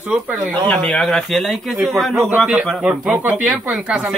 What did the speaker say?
Súper, la amiga Graciela, y que se logró por poco tiempo en casa.